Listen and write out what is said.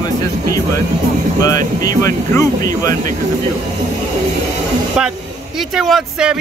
Was just B1, but B1 grew B1 because of you. But Itaewon.